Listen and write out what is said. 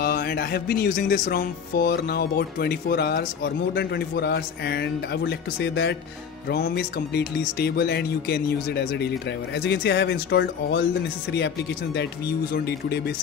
And I have been using this ROM for now about 24 hours or more than 24 hours, and I would like to say that ROM is completely stable and you can use it as a daily driver. As you can see, I have installed all the necessary applications that we use on day-to-day basis.